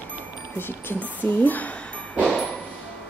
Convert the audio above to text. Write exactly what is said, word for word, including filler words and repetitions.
As you can see.